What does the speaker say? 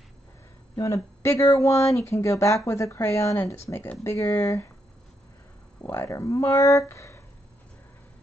If you want a bigger one, you can go back with a crayon and just make a bigger, wider mark.